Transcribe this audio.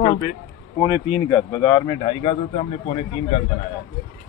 पे 2.75 गज, बाजार में 2.5 गज होता है, हमने 2.75 गज बनाया है।